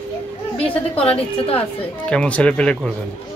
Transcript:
বিয়ে শাদী করার ইচ্ছা তো আছে। কেমন ছেলে পেলে করবেন?